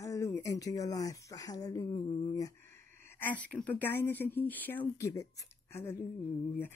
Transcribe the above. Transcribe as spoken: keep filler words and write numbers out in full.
Hallelujah. Into your life. Hallelujah. Ask him for guidance and he shall give it. Hallelujah.